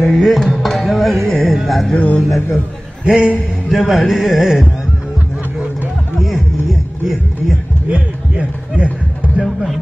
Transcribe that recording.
ये जवळ ये लाजू नको, हे जवळ ये लाजू नको, ये ये ये ये ये ये ये जवळ.